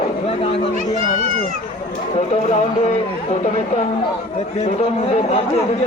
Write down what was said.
প্রথম রাউন্ডে প্রথম স্থান, প্রথম যে ফার্স্ট এসেছে।